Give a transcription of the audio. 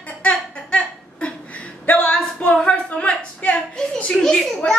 That's why I spoil her so much. Yeah, she can get what.